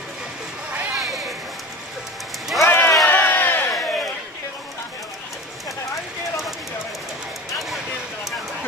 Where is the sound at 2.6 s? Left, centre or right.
Left.